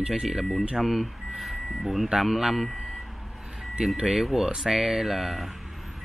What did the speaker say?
Cho anh chị là 485. Tiền thuế của xe là.